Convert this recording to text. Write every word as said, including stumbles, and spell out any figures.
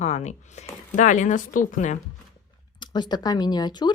Далі наступне ось така мініатюра.